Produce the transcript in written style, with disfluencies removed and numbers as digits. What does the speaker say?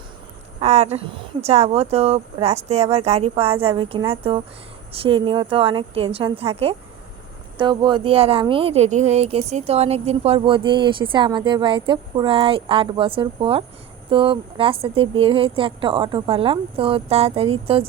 আর যাব তো রাস্তায় আবার গাড়ি পাওয়া যাবে কিনা, তো সে নিয়েও তো অনেক টেনশন থাকে। তো বৌদি আর আমি রেডি হয়ে গেছি। তো অনেক দিন পর বৌদি এসেছে আমাদের বাড়িতে, প্রায় 8 বছর পর। তো রাস্তাতে বের হয়ে তো একটা অটো পেলাম, তো তাড়াতাড়ি তো।